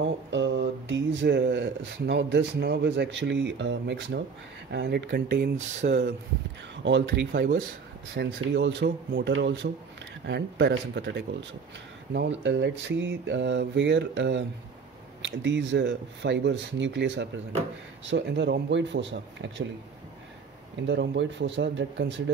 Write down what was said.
Now this nerve is actually a mixed nerve, and it contains all three fibers, sensory also, motor also, and parasympathetic also. Now let's see where these fibers nucleus are present. So in the rhomboid fossa, actually in the rhomboid fossa that